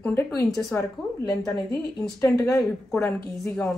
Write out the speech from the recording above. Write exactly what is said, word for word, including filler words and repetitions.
అంటే two inches వరకు length అనేది ఇన్స్టెంట్గా విప్పుకోవడానికి ఈజీగా ఉంటుంది.